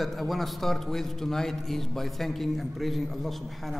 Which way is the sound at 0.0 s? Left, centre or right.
Centre.